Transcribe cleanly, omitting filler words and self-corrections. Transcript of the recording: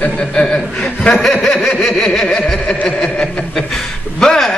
But.